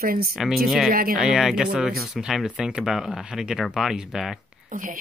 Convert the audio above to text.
Friends. I mean, yeah, I guess that'll give us some time to think about how to get our bodies back. Okay.